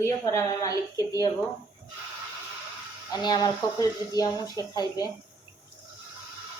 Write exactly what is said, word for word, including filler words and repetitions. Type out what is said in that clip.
ধুয়ে পরে আমার মালিককে দিয়াবো, মানে আমার কপিল দিয়ামু, সে খাইবে।